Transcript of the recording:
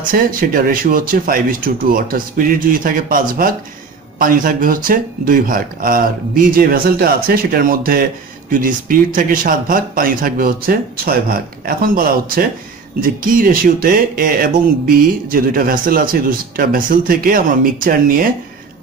আছে সেটা রেশিও হচ্ছে 5:2, অর্থাৎ স্পিরিট যদি থাকে 5 ভাগ, পানি থাকবে হচ্ছে 2 ভাগ। আর বি যে ভেসেলটা আছে সেটার মধ্যে যদি স্পিরিট থাকে 7 ভাগ, পানি থাকবে হচ্ছে 6 ভাগ। এখন বলা হচ্ছে যে কি রেশিওতে এ এবং বি যে দুইটা ভেসেল আছে, দুইটা ভেসেল থেকে আমরা মিক্সচার নিয়ে